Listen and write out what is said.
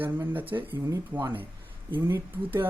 Measurement আছে unit ওয়ানে। Unit টুতে।